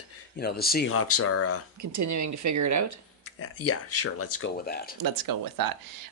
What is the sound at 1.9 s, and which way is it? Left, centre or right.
Speech, right.